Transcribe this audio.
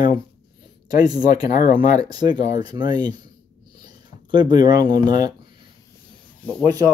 Tastes like an aromatic cigar to me. Could be wrong on that. But what y'all